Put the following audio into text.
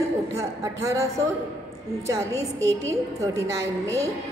1839, 1839 में।